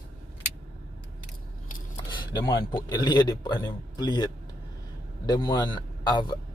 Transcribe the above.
The man put the lady on him plate. The man have